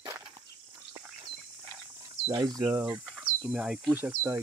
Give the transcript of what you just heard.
Guys, तुम्ही ऐकू शकता.